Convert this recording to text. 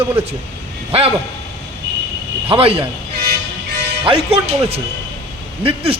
বলেছে ভয়াবহ, ভাবাই যায় না। হাইকোর্ট বলেছে নির্দিষ্ট।